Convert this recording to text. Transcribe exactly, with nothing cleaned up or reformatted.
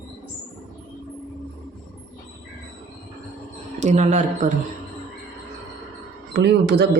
இது நல்லா இருக்கு பாருங்க. புளி உப்பு தான்.